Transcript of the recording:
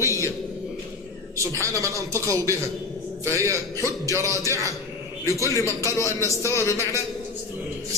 سبحان من أنطقه بها، فهي حجة رادعة لكل من قالوا أن استوى بمعنى.